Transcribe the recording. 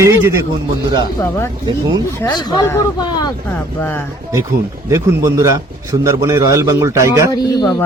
এই যে দেখুন বন্ধুরা, বাবা, দেখুন। বিশাল বড় বাঘ। বাবা, দেখুন দেখুন বন্ধুরা, সুন্দরবনের রয়্যাল বেঙ্গল টাইগার। বাবা।